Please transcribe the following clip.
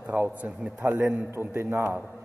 Vertraut sind mit Talent und Denar.